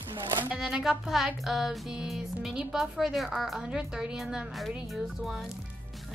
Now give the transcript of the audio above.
more. And then I got a pack of these mini buffer. There are 130 in them. I already used one.